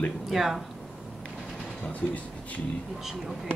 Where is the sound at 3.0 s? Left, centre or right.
Centre.